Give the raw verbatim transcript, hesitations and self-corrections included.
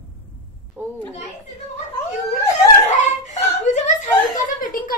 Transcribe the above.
ओह। Guys, ये तो बहुत क्यूट लग रहा है। मुझे बस हल्का सा फिटिंग।